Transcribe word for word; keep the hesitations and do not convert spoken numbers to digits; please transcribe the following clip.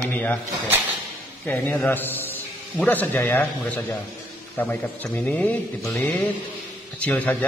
Ini ya. Oke. Oke, ini adalah mudah saja ya, mudah saja. Kita mau ikat macam ini, dibelit kecil saja.